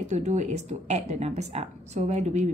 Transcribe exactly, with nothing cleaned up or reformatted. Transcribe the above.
To do is to add the numbers up. So where do we